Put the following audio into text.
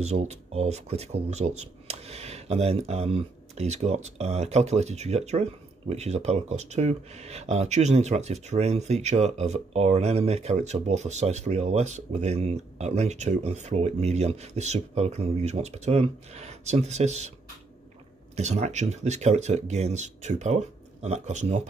Result of critical results. And then he's got calculated trajectory, which is a power cost 2. Choose an interactive terrain feature of or an enemy character both of size 3 or less within range 2 and throw it medium. This superpower can be used once per turn. Synthesis is an action. This character gains 2 power, and that costs no